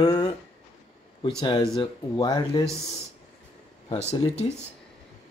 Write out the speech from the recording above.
Which has wireless facilities.